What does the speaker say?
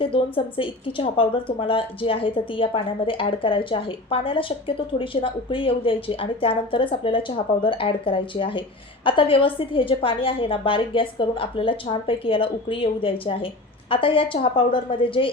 ते 2 चमचे इतकी चहा पावडर तुम्हाला जी आहे तर ती या पाण्यामध्ये ॲड करायची आहे. पाण्याला शक्यतो थोडीशी ना उकळी येऊ द्यायची आणि त्यानंतरच आपल्याला चहा पावडर ॲड करायची आहे. आता व्यवस्थित हे जे पाणी आहे ना बारीक गॅस करून आपल्याला छानपैकी याला उकळी येऊ द्यायची आहे. आता या चहा पावडरमध्ये जे